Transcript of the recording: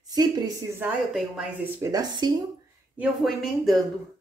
Se precisar, eu tenho mais esse pedacinho e eu vou emendando.